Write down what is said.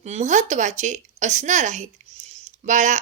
महत्त्वाचे असणार आहेत. बाळा.